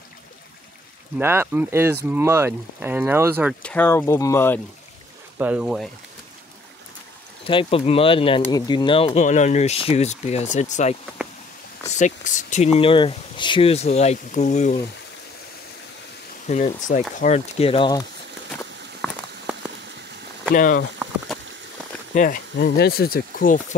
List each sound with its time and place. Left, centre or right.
1.1 s speech: centre
3.6 s speech: centre
5.4 s speech: centre
7.4 s speech: left
12.0 s speech: left
16.4 s speech: left
19.0 s rain on surface: centre
20.5 s speech: left
22.1 s speech: left